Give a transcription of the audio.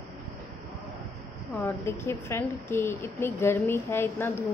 और देखिए फ्रेंड कि इतनी गर्मी है, इतना धूप।